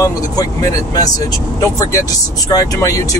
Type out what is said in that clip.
With a quick minute message. Don't forget to subscribe to my YouTube.